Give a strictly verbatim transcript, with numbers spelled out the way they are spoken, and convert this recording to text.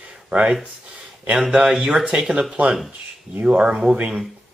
right? And uh, you're taking a plunge. You are moving.